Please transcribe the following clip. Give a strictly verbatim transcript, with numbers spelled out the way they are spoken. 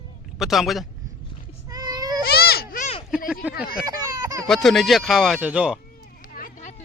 પથ્થુ આમ બધા પથ્થુ ને જે ખાવા છે જો.